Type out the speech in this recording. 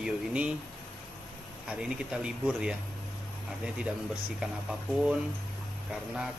Ini hari ini kita libur ya, artinya tidak membersihkan apapun karena